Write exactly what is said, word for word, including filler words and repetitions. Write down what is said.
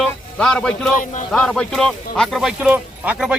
दहा रुपये किलो, दहा रुपये किलो, अकरा रुपये किलो, अकरा रुपये.